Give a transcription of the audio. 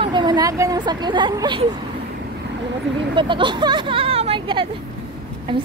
Kay managa ng sakyanan, guys. Alam mo, sibimbat ako. Oh my God. I'm